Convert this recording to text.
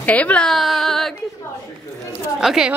Hey vlog! Okay.